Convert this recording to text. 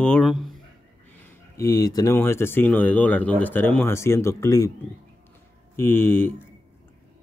Y tenemos este signo de dólar donde estaremos haciendo clic y.